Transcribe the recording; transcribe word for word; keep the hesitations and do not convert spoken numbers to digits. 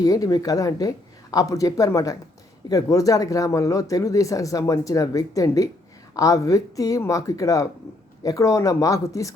ఏంటి మీ కథ అంటే అప్పుడు చెప్పారన్నమాట, ఇక్కడ గురజాడ గ్రామంలో తెలుగుదేశానికి సంబంధించిన వ్యక్తి అండి, ఆ వ్యక్తి మాకు ఇక్కడ ఎక్కడో ఉన్న మాకు తీసుకు.